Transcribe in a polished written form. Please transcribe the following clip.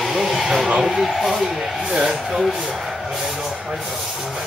Yeah. Told you, and they lost.